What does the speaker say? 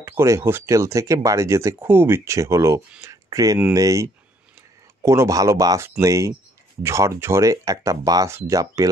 করে হোস্টেল থেকে বাড়ি যেতে খুব ইচ্ছে হলো। ট্রেন নেই, কোনো ভালো বাস নেই। ঝরঝরে একটা বাস যা পেলাম।